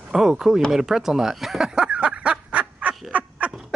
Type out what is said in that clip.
Oh, cool, you made a pretzel nut. Shit.